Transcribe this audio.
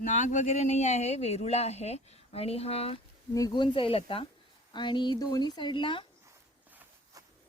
नाग वगैरे नाही आहे, वेरुळा आहे आणि हा निघून जाईल आता. आणि दोन्ही साईडला.